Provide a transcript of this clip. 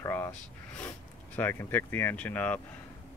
Cross, so I can pick the engine up.